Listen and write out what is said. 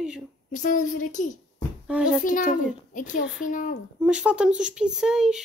Mas estás a ver aqui? É o Ah, já estou a final. ver. Aqui é o final. Mas faltam-nos os pincéis.